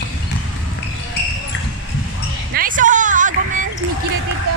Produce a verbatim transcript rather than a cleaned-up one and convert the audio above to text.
ナイス。あ、ごめん、見切れてた。